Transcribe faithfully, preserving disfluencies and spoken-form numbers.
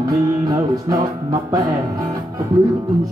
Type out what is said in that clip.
Me, no, it's not my bag. I play the blues.